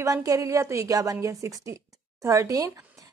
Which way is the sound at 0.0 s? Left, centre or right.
Right.